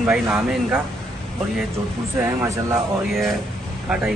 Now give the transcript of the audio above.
भाई नाम है इनका और ये जोधपुर से हैं माशाल्लाह। और ये काटा।